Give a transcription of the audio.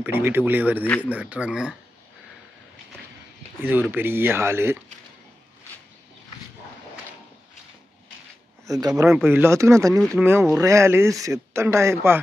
இப்படி வீட்டுக்குள்ளேயே வருது. இந்த கட்டுறாங்க. இது ஒரு பெரிய ஹாலு. அதுக்கப்புறம் இப்போ எல்லாத்துக்கும் நான் தண்ணி ஊற்றணுமே, ஒரே ஆள் செத்தண்டாயப்பா.